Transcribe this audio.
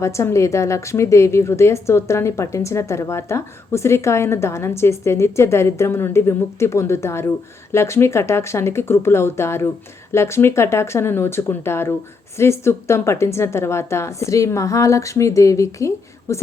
కవచం లేదా లక్ష్మీదేవి హృదయ స్తోత్రాన్ని పఠించిన తర్వాత ఉసిరికాయను దానం చేస్తే నిత్య దరిద్రము నుండి విముక్తి పొందుతారు. లక్ష్మీ కటాక్షానికి కృపులవుతారు. లక్ష్మీ కటాక్షాన్ని నోచుకుంటారు. శ్రీ సూక్తం పఠించిన తర్వాత శ్రీ మహాలక్ష్మీదేవికి.